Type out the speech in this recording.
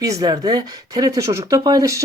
Bizler de TRT Çocuk'ta paylaşacağız.